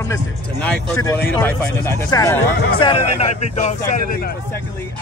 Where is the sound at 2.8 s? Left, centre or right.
Left.